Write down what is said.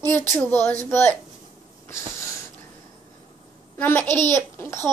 YouTubers, but I'm an idiot.